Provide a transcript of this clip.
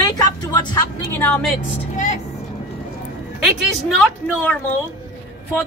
Wake up to what's happening in our midst. Yes. It is not normal for